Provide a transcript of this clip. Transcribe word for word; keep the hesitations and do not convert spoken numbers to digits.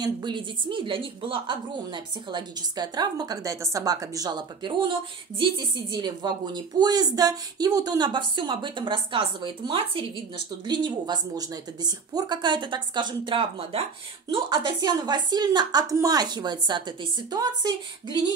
Были детьми, для них была огромная психологическая травма, когда эта собака бежала по перрону, дети сидели в вагоне поезда, и вот он обо всем об этом рассказывает матери, видно, что для него, возможно, это до сих пор какая-то, так скажем, травма, да. Ну, а Татьяна Васильевна отмахивается от этой ситуации, для нее